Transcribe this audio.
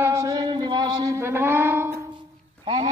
सिंह निवासी बेलवा, थाना।